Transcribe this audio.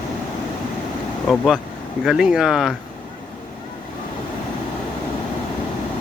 Aba, galing ah.